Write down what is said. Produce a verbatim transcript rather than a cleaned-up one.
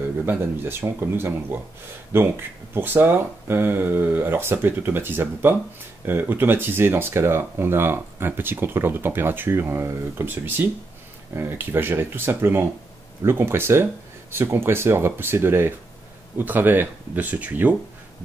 Le bain d'anonisation comme nous allons le voir. Donc pour ça, euh, alors ça peut être automatisable ou pas. Euh, automatisé, dans ce cas-là, on a un petit contrôleur de température euh, comme celui-ci, euh, qui va gérer tout simplement le compresseur. Ce compresseur va pousser de l'air au travers de ce tuyau.